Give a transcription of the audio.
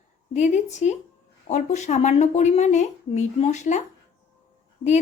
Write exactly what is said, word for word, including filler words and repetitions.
দিয়ে দিচ্ছি অল্প সামান্য পরিমাণে মিট মশলা। দিয়ে।